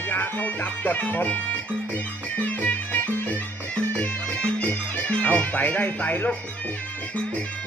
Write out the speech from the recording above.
ยาเขาดำ.com เอาใส่ได้ใส่ลูก